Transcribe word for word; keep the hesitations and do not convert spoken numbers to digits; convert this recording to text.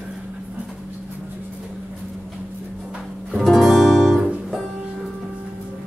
(no speech)